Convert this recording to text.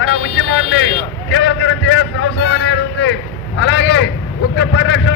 మన ఉద్యమాన్ని తీవ్రతరం చేయాల్సిన అవసరం అనేది ఉంది. అలాగే ఉక్కు పరిరక్షణ.